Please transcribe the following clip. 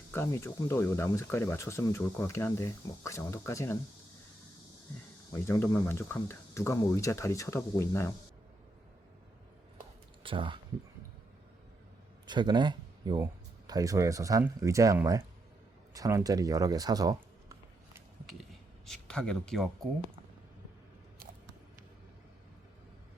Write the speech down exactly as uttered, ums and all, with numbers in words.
색감이 조금 더 요 나무 색깔에 맞췄으면 좋을 것 같긴 한데 뭐 그 정도까지는 뭐 이 정도면 만족합니다. 누가 뭐 의자 다리 쳐다보고 있나요? 자, 최근에 요 다이소에서 산 의자 양말 천 원짜리 여러 개 사서 여기 식탁에도 끼웠고.